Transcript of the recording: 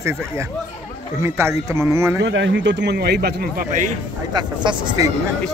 Vocês aí, ó. Os meninos tá ali tomando uma, né? Pronto, a gente tá tomando aí, batendo um papo aí. Aí tá só sossego, né?